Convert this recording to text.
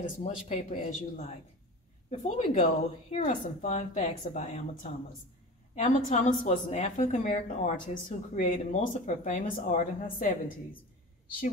As much paper as you like. Before we go, here are some fun facts about Alma Thomas. Alma Thomas was an African-American artist who created most of her famous art in her 70s. She